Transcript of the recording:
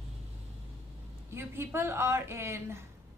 You people are in.